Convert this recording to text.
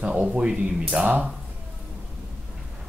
Avoiding입니다.